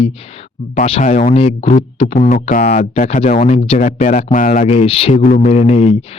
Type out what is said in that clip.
বাসায় অনেক গুরুত্বপূর্ণ কাজ, দেখা যায় অনেক জায়গায় প্যারাক মারা লাগে, সেগুলো মেরে নেই।